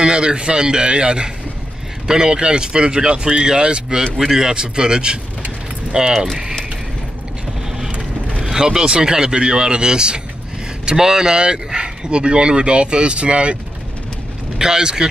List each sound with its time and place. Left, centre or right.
0.0 s speech: right
4.2 s speech: centre
8.4 s speech: centre; by 13.6 s right
14.6 s speech: right